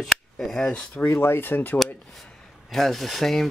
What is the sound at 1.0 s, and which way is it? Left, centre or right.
Speech, left.